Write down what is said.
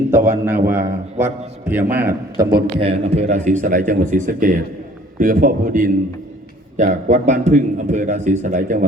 ตะวันนาวา วัดเพียมาศตำบลแคนอำเภอราศีสไลยจังหวัดศรีสะเกษเรือพ่อภูดิน จากวัดบ้านพึ่งอำเภอราศีสไลยจังหวัด